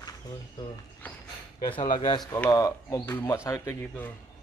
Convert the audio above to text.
Tuh. Biasalah guys kalau mobil muat sawit kayak gitu.